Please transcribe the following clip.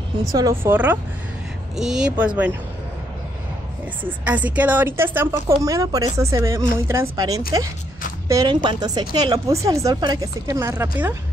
Un solo forro. Y pues bueno, así quedó. Ahorita está un poco húmedo, por eso se ve muy transparente. Pero en cuanto seque, lo puse al sol para que seque más rápido.